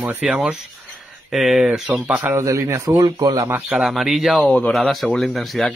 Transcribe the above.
Como decíamos, son pájaros de línea azul con la máscara amarilla o dorada según la intensidad.